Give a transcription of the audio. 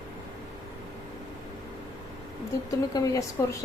दूध तुम्ही कमी जास्त करू.